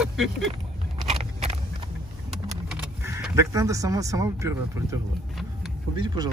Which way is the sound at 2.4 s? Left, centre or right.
Centre.